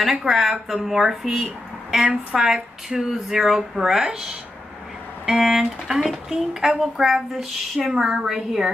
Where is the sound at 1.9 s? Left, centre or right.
Centre.